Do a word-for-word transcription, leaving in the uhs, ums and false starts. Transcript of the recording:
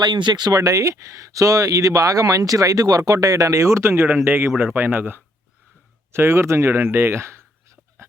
Insects పడ్డాయి. So ఇది బాగా మంచి రైతుకు వర్కౌట్ అయ్యేటండి. ఎగురుతుంది చూడండి డేగ ఇప్పుడు అటు పైన. సో ఎగురుతుంది చూడండి డేగ.